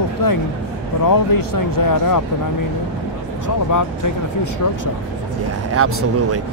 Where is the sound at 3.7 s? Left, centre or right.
Left.